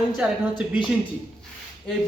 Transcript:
ইঞ্চি আর এটা হচ্ছে 20 ইঞ্চি। এই।